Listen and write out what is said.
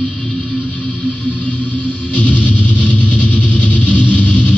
(no speech)